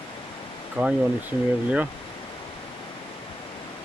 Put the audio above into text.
Kanyon ismi veriliyor.